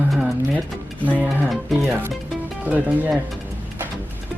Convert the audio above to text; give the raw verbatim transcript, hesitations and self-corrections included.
อาหารเม็ดในอาหารเปียก ก็เลยต้องแยก